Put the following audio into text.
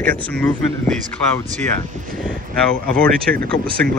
Get some movement in these clouds here. Now, I've already taken a couple of single